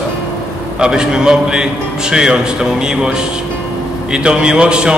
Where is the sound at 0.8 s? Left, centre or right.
Centre.